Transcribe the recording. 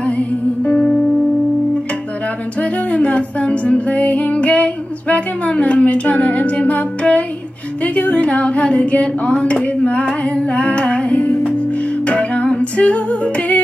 But I've been twiddling my thumbs and playing games, racking my memory, trying to empty my brain, figuring out how to get on with my life. But I'm too busy.